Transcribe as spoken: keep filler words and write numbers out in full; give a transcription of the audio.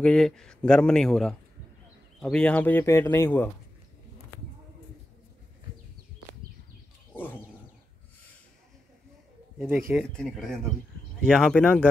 ये गर्म नहीं हो रहा अभी, यहाँ पे ये पेंट नहीं हुआ। ये देखिए यहाँ पे ना।